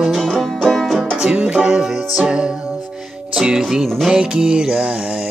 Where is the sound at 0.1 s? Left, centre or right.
Centre.